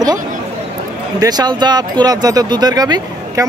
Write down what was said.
দেশাল জাত, কুরাত জাতের দুধের গাভী। কেমন?